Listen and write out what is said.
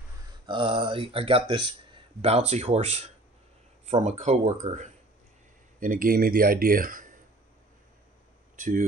I got this bouncy horse from a coworker, and it gave me the idea to